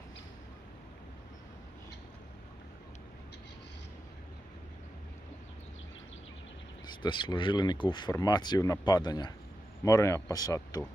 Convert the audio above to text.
Ste složili neku formaciju napadanja. Moram ja pasat tu.